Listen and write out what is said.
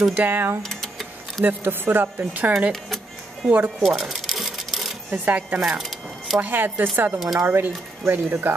Down, lift the foot up and turn it, quarter, quarter. Exactamount. So I had this other one already ready to go.